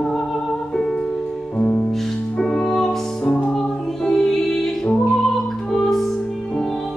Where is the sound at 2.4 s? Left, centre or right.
Centre.